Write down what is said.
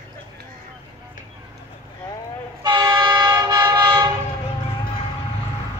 (no speech)